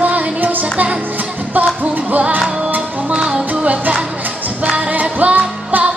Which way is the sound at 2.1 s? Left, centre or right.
Right.